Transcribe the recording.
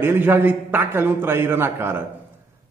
Ele já lhe taca ali um traíra na cara.